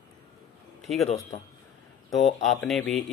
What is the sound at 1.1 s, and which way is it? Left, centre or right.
Speech, left.